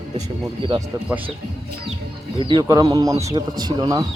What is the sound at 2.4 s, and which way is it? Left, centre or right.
Speech, centre.